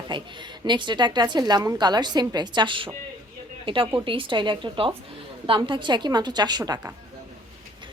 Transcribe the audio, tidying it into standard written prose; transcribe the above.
দেখাই। নেক্সট এটা একটা আছে lemon colour, same price 400। এটা কোটি স্টাইলে একটা টপ, দাম থাকছে একই, মাত্র 400 টাকা।